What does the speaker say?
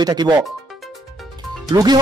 থাকিব। ৰোগী।